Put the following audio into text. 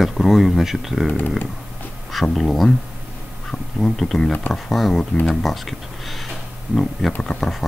Открою, значит, шаблон. Шаблон. Тут у меня profile, вот у меня basket. Ну, я пока profile.